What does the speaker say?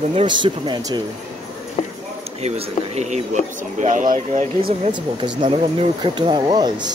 Then there was Superman too. He was in there. He whooped some booty. Yeah, like he's invincible because none of them knew what kryptonite was.